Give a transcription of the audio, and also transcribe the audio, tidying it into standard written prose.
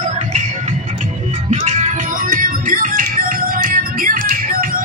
No, I won't ever give up, no, never give up, no.